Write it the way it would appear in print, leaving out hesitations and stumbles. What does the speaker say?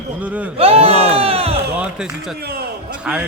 오늘은 너한테 진짜 잘.